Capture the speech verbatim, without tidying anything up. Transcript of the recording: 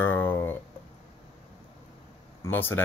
Girl, most of that.